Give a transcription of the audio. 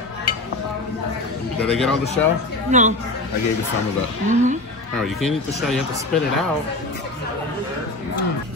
Did I get all the shell? No. I gave you some of it. Mm-hmm. Oh, you can't eat the shell. You have to spit it out.